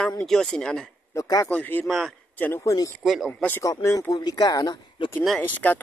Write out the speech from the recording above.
Dios ni ana. Lo ka confirma cha no fue ni escuela, la si ko publica ana, lo que na es.